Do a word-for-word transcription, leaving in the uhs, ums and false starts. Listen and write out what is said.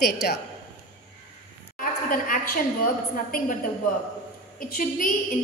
Theatre. Starts with an action verb, it's nothing but the verb. It should be in